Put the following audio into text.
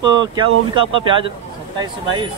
क्या भाव बिका आपका प्याज? 2722।